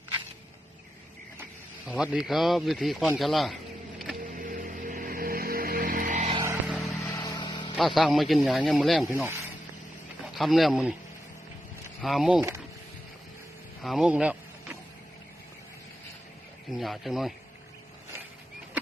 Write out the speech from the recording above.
สวัสดีครับ วิถีควาญชรา พาช้างมากินหญ้ายามมื้อแลงพี่น้อง ค่ำแล้วมื้อนี้ 5 โมง 5 โมงแล้ว กินหญ้าจักหน่อย